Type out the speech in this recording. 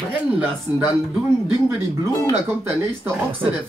Brennen lassen, dann düngen wir die Blumen, dann kommt der nächste Ochse, der